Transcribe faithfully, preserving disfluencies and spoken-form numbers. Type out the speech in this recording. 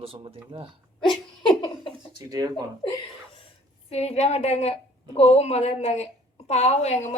சந்தோஷம் பார்த்தீங்களா? சிரிச்சுக்கிட்டே இருப்பாங்க. சிரிக்கவே மாட்டாங்க, கோவமா தான் இருந்தாங்க. பாவம் எங்க அம்மா.